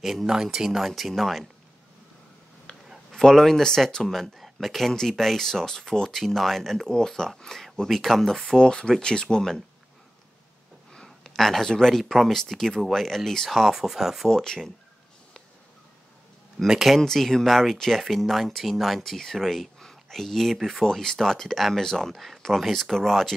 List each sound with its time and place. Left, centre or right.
0.0 s speech: centre
2.7 s a sound: left
3.1 s speech: centre
10.9 s a sound: centre
12.0 s speech: centre
13.7 s speech: centre
14.3 s speech: centre
16.6 s speech: centre
17.0 s speech: centre